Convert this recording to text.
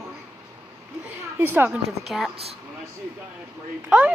He's talking to the cats. Oh.